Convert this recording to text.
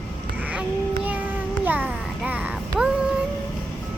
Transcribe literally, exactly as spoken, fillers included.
안녕 여러분.